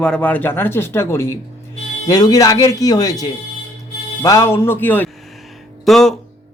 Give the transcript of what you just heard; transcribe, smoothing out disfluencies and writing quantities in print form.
বারবার জানার চেষ্টা করি যে রুগীর আগের কি হয়েছে বা অন্য কি হয়েছে। তো।